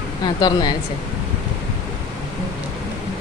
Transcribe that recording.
ആ, തുറന്ന് കാണിച്ചേ.